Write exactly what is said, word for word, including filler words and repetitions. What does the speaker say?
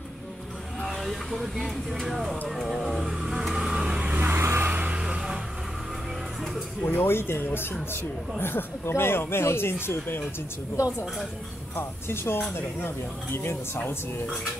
我有一点有兴趣，我没有没有进去，没有进去过。どうぞどうぞ。啊，听说那个那边里面的小姐。